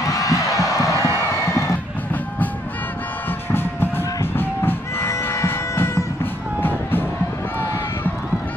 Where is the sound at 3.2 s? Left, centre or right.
Left.